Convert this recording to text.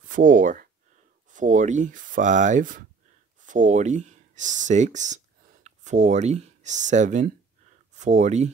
4, 45, 46, 47, 40.